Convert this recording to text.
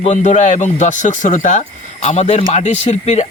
বন্ধুরা এবং দর্শক শ্রোতা, আমাদের মাটির শিল্পীর।